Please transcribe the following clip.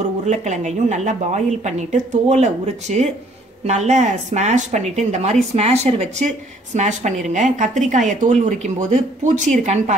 ஒரு உருளைக்கிழங்கையும் நல்லா பாயில் பண்ணிட்டு தோலை உரிச்சு நல்லா ஸ்மாஷ் பண்ணிட்டு இந்த மாதிரி ஸ்மாஷர் வச்சு ஸ்மாஷ் பண்ணிருங்க. கத்திரிக்காயை தோல் உரிக்கும் போது பூச்சி இருக்கான்னு.